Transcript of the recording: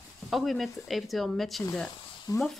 Ook weer met eventueel matchende moffen.